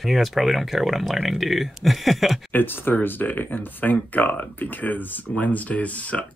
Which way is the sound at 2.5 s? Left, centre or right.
Left.